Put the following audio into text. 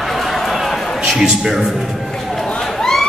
She's barefoot.